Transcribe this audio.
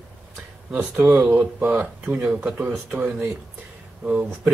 Настроил вот по тюнеру, который встроенный в